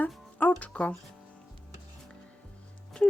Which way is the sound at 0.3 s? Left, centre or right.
Left.